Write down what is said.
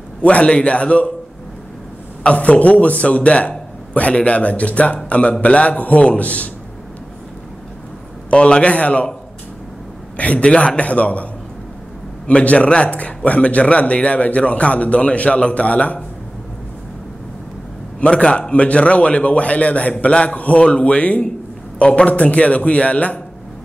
Waxa la yidhaahdo athuquub asawdaa waxa la yidhaha baa jirta, ama black holes oo laga helo xidigaha dhexdooda, majaraadka. Wax majaraad la yidhaha baa jira oon ka hadli doono insha Allahu tacaala. Marka majaro waliba waxay leedahay black hole weyn oo bartankeeda ku yaala.